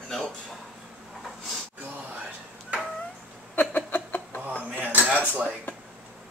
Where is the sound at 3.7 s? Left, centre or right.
Left.